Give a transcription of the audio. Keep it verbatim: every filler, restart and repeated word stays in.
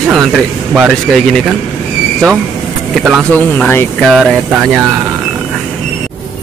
Ngantri baris kayak gini kan. So, kita langsung naik keretanya.